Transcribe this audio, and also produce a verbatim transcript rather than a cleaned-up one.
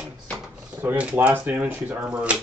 So against blast damage, she's armor.